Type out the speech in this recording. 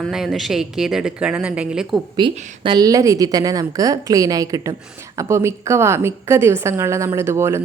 നന്നായി ഒന്ന് ഷേക്ക് ചെയ്തെടുക്കുകയാണെന്നുണ്ടെങ്കിൽ കുപ്പി നല്ല രീതിയിൽ തന്നെ നമുക്ക് ക്ലീനായി കിട്ടും. അപ്പോൾ മിക്ക ദിവസങ്ങളിൽ നമ്മളിതുപോലെ.